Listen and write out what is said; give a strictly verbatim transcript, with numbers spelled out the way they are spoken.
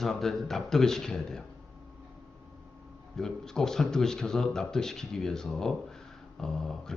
사람들 납득을 시켜야 돼요. 이걸 꼭 설득을 시켜서 납득시키기 위해서 어, 그렇게.